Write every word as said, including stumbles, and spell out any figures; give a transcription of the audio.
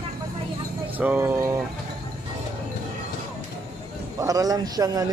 So, para lang siyang ano.